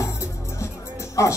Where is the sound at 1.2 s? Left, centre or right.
Left.